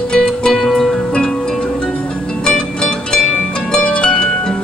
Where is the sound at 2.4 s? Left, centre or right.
Left.